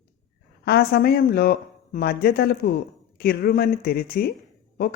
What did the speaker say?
ఆ సమయంలో మధ్య తలుపు కిర్రుమని తెరిచి ఒక